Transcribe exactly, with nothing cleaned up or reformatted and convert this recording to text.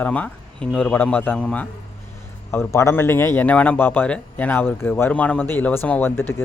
இன்னொரு படம் பார்த்தாங்கம்மா. அவர் படம் இல்லைங்க, என்ன வேணால் பார்ப்பார். ஏன்னா அவருக்கு வருமானம் வந்து இலவசமாக வந்துட்டு.